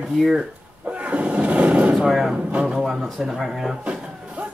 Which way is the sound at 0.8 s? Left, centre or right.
Right.